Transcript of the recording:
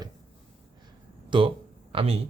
তো আমি